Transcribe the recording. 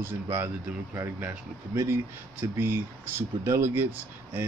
By the Democratic National Committee to be superdelegates, and